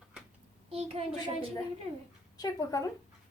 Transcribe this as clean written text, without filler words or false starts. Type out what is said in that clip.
İlk önce ben şekilde. çekebilir miyim? Çek bakalım.